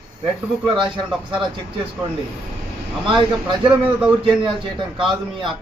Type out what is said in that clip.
Red బుక్లో రాశారంటే ఒకసారి అది చెక్ చేసుకోండి. అమాయక ప్రజల మీద దౌర్జన్యాలు చేయటం కాదు మీ.